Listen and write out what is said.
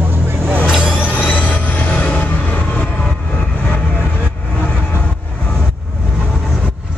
(no speech)